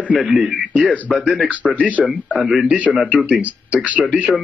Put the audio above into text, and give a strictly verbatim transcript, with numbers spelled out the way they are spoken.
Definitely, yes, but then extradition and rendition are two things. Extradition.